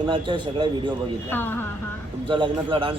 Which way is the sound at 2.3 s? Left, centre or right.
Centre.